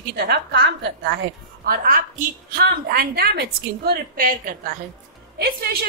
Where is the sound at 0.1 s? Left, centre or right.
Right.